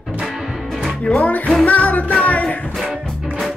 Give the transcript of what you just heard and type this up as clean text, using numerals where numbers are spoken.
You only come out at night.